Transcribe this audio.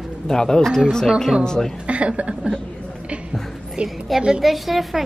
Now those do say Kinsley. Yeah, but there's different.